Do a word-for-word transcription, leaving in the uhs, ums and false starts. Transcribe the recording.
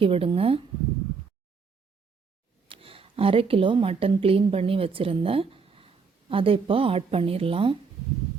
விடுங்க. அரை kilo mutton clean பண்ணி வச்சுருந்தேன், அதை இப்போ ஆட் பண்ணிடலாம்.